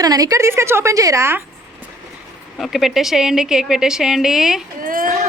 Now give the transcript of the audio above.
ఇక్కడ తీసుకొచ్చి ఓపెన్ చేయరా. ఓకే, పెట్టేసేయండి, కేక్ పెట్టేసేయండి.